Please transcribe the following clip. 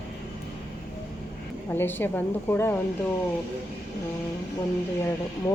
Malaysia ಬಂದು ಕೂಡ ಒಂದು 2 3.